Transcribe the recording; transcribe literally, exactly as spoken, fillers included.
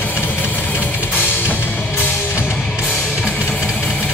(no speech)